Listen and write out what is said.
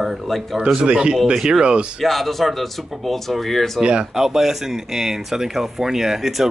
Like our Those are the heroes. Yeah, those are the Super Bowls over here. So yeah, out by us in Southern California, it's a